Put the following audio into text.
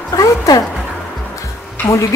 А это мой любимый.